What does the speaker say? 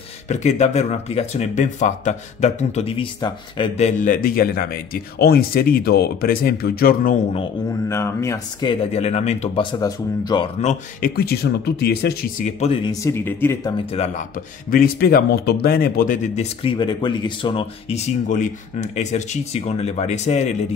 perché è davvero un'applicazione ben fatta dal punto di vista degli allenamenti. Ho inserito per esempio giorno 1 una mia scheda di allenamento basata su un giorno e qui ci sono tutti gli esercizi che potete inserire direttamente dall'app. Ve li spiega molto bene, potete descrivere quelli che sono i singoli esercizi con le varie serie, le